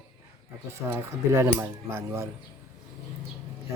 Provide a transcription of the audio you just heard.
Tapos sa kabila naman, manual.